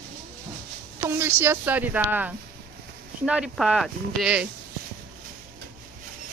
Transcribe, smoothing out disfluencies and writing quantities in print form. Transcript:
통밀 씨앗쌀이랑 희나리팥 이제.